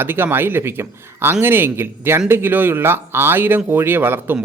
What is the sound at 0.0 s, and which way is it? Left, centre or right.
A man's voice, right.